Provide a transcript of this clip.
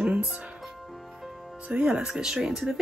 So yeah, let's get straight into the video.